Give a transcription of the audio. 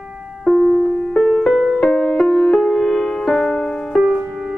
(no speech)